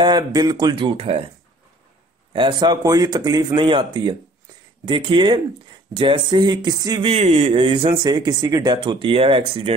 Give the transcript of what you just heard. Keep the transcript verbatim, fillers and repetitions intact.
बिल्कुल झूठ है, ऐसा कोई तकलीफ नहीं आती है। देखिए, जैसे ही किसी भी रीजन से किसी की डेथ होती है, एक्सीडेंट।